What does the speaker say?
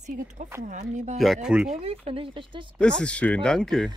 Hier getroffen haben, lieber Ja, cool. Tobi, finde ich richtig Das ist schön, danke.